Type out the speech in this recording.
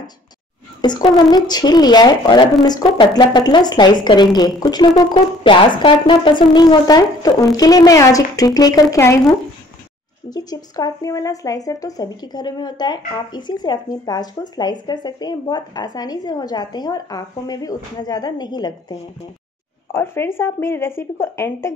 इसको हमने छील लिया है और अब हम इसको पतला पतला स्लाइस करेंगे। कुछ लोगों को प्याज काटना पसंद नहीं होता है, तो उनके लिए मैं आज एक ट्रिक लेकर के आई हूँ। ये चिप्स काटने वाला स्लाइसर तो सभी के घरों में होता है। आप इसी से अपने प्याज को स्लाइस कर सकते हैं, बहुत आसानी से हो जाते हैं और आंखों में भी उतना ज़्यादा नहीं लगते हैं। और फ्रेंड्स, आप मेरी रेसिपी को एंड तक